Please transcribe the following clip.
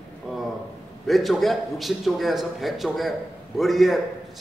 몇 쪽에? 60쪽에서 100쪽에 머리에.